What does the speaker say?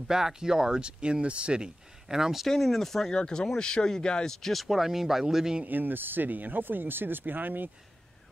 Backyards in the city. And I'm standing in the front yard because I want to show you guys just what I mean by living in the city. And hopefully you can see this behind me.